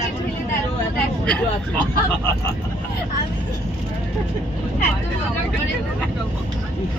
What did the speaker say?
ঢেলে দেখো দেখো। এত মজা করে।